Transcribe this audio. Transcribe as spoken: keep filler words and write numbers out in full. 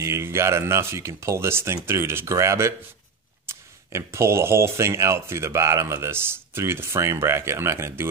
You've got enough, you can pull this thing through. Just grab it and pull the whole thing out through the bottom of this, through the frame bracket. I'm not gonna do